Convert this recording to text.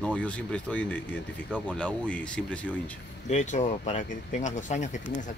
No, yo siempre estoy identificado con la U y siempre he sido hincha. De hecho, para que tengas los años que tienes.